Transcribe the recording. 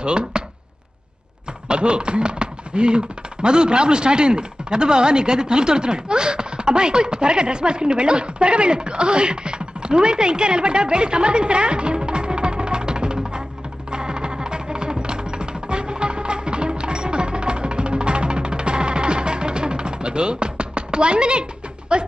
మధు, అయ్యో Madhu, problem start అయింది. పెద్ద బావ నీ గది తలుపు తడుతున్నాడు. అబ్బాయి త్వరగా డ్రెస్ మార్చుకుని వెళ్ళమా, త్వరగా వెళ్ళు. నువ్వైతే ఇంకా నిలబడ్డా, వెళ్ళి సమర్థించరా. మధు, 1 minute.